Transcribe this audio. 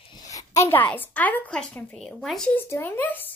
And guys, I have a question for you. When she's doing this,